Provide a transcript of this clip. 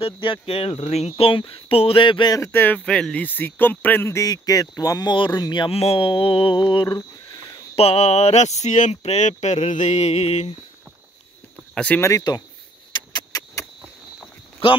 Desde aquel rincón pude verte feliz y comprendí que tu amor, mi amor, para siempre perdí. Así merito.